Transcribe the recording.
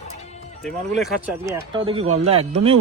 এই মালগুলো খাচ্ছে আজকে, একটাও দেখি গলদা একদমই।